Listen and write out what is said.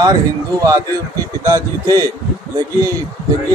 हिंदूवादी उनके पिताजी थे, लेकिन।